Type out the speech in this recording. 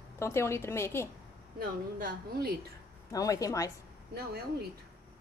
Então tem 1,5 litro aqui? Não, não dá. 1 litro. Não, mas tem mais. Não, é 1 litro.